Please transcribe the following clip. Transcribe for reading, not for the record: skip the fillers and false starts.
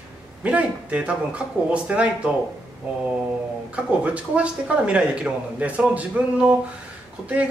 未来って多分過去を捨てないと、過去をぶち壊してから未来できるものなんで、その自分の固定。